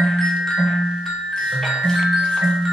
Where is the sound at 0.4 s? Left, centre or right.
Centre.